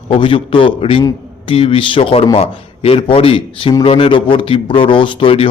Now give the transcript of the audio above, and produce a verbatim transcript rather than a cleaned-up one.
অভিযুক্ত রিঙ্কি বিশ্বকর্মা। এরপরই সিমরনের ওপর তীব্র রোষ তৈরি।